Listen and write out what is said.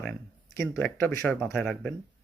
কিন্তু একটা বিষয় মাথায় রাখবেন।